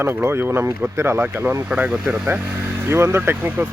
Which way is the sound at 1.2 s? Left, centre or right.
Right.